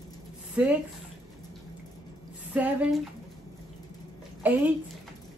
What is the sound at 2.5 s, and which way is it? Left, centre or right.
Female singing, centre.